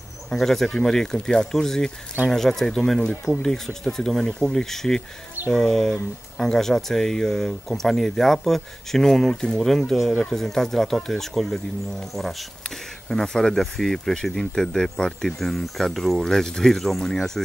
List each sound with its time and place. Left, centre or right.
0.3 s speech: centre